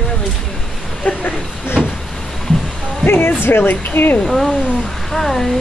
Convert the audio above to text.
Really cute. He is really cute. Oh, hi.